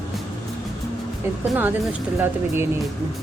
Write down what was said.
എനിക്കൊന്നും ആദ്യമൊന്നും ഇഷ്ടമില്ലാത്ത ബിരിയാണി ആയിരുന്നു.